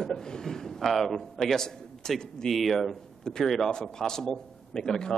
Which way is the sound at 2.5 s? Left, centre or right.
Centre.